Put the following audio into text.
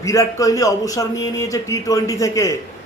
বিরাট কোহলি অবসর নিয়ে নিয়েছে টি-20 থেকে।